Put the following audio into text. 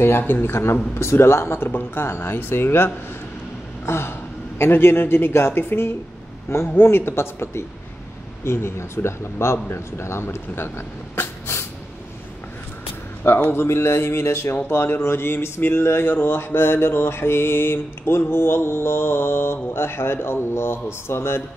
Saya yakin ini karena sudah lama terbengkalai sehingga energi-energi negatif ini menghuni tempat seperti ini yang sudah lembab dan sudah lama ditinggalkan. A'udzu billahi minasyaitonir rajim. Bismillahirrahmanirrahim. Qul huwallahu ahad, Allahus samad.